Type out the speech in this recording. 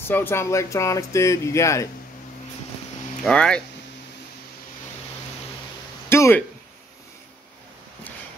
Sowtime Electronics, dude, you got it. All right? Do it.